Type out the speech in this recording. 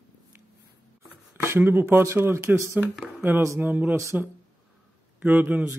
Şimdi bu parçaları kestim. En azından burası gördüğünüz